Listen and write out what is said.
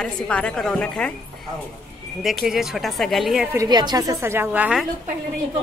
सिपारा का रौनक है, देख लीजिए छोटा सा गली है फिर भी अच्छा से सजा हुआ है।